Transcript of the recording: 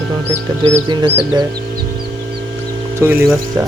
মোটামুটি একটা, দুইটা, তিনটা, চারটা, কতগুলি বাচ্চা।